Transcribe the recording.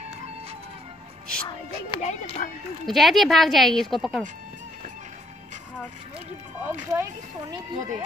मुजाहिद ये भाग जाएगी, इसको पकड़ो। भाग जाएगी सोने की।